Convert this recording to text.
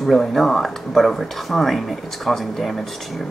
Really not, but over time it's causing damage to your